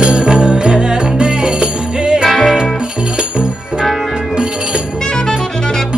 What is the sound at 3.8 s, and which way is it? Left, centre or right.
Music, centre.